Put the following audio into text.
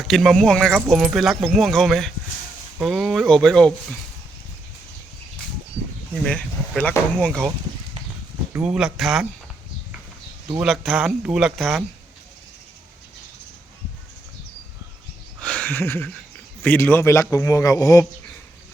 กินมะม่วงนะครับผมมันไปลักมะม่วงเขาไหม โอ้ยโอบไปโอบ นี่ไหมไปลักมะม่วงเขา ดูหลักฐาน ดูหลักฐาน ดูหลักฐาน ปีนรั้วไปลักมะม่วงเขาโอบ